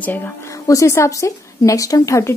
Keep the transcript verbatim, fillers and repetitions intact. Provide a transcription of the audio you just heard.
जाएगा। उस हिसाब से नेक्स्ट हम थर्टी।